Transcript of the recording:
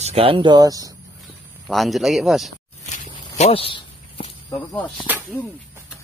Gandos. Lanjut lagi, bos. Bos. Bapak bos. Belum.